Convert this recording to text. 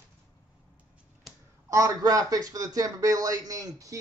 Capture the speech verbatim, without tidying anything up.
Autographics for the Tampa Bay Lightning,